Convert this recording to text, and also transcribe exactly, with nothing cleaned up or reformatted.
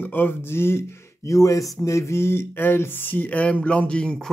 Of the U S Navy L C M landing craft.